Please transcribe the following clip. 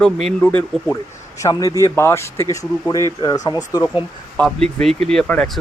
Main রোডের ওপরে, সামনে দিয়ে বাস থেকে শুরু করে সমস্ত রকম পাবলিক ভেহিকেলই আপনার অ্যাক্সেস।